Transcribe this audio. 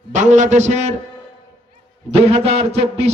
বাংলাদেশের 2024।